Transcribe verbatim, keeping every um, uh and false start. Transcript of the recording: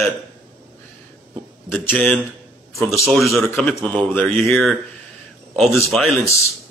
The gen from the soldiers that are coming from over there. You hear all this violence.